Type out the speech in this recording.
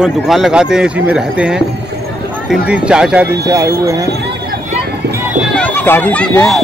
दुकान लगाते हैं, इसी में रहते हैं। 3-3 4-4 दिन से आए हुए हैं। काफ़ी चीज़ें।